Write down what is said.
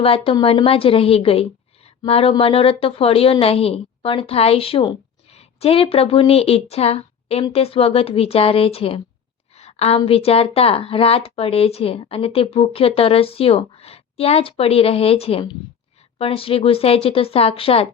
વાત તો મનમાં જ રહી ગઈ. મારો મનોરથ તો ફળ્યો નહીં, પણ થાય શું? જેવી પ્રભુની ઈચ્છા એમ તે સ્વગત વિચારે છે. આમ વિચારતા રાત પડે છે અને તે ભૂખ્યો તરસ્યો ત્યાં જ પડી રહે છે. પણ શ્રી ગુસાઈજી તો સાક્ષાત